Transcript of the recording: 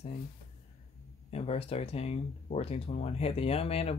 In verse 13, 14, 21, had the young man of